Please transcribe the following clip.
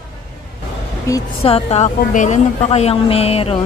Pizza, Taco Bell, ano pa kayang meron?